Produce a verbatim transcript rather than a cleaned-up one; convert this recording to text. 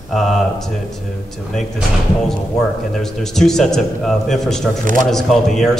uh, to, to, to make this proposal work. And there's, there's two sets of, of infrastructure. One is called the air